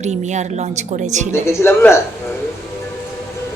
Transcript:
Premier launch করেছিল। দেখেছিলাম না।